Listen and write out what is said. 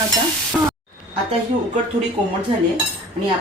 आता ही उकड थोडी कोमट झाली आहे आणि.